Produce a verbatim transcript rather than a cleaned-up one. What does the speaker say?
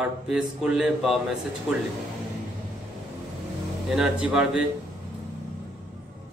Press করলে বা message করলে এনার্জি বাড়বে।